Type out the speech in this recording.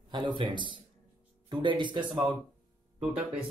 Hello friends, today discuss about total pressure.